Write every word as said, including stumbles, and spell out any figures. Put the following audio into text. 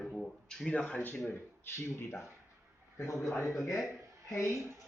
주의나 관심을 기울이다. 그래서 우리가 많이 했던 게 pay.